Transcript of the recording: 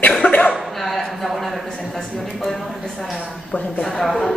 Una buena representación y podemos empezar a trabajar.